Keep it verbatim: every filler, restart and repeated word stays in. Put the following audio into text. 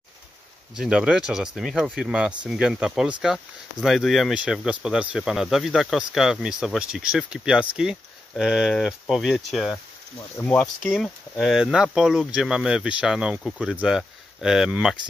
Dzień dobry, Czarzasty Michał, firma Syngenta Polska. Znajdujemy się w gospodarstwie pana Dawida Koska w miejscowości Krzywki Piaski w powiecie mławskim, na polu, gdzie mamy wysianą kukurydzę Maxi.